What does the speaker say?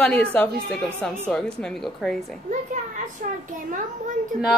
I need a selfie stick of some sort. This made me go crazy. Look at our game. I'm one to No.